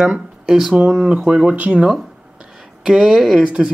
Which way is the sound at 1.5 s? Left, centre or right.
Right.